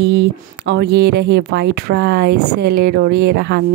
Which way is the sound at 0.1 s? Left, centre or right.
Right.